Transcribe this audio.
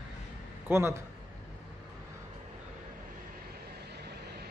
Конад.